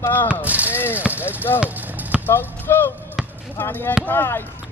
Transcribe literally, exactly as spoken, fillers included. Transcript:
Come on, damn, let's go. Four two, Pontiac High.